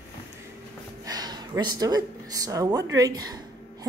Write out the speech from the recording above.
Rest of it. So I'm wondering